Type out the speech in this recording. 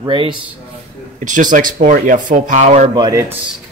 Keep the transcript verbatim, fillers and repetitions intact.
Race, it's just like sport. You have full power, but it's.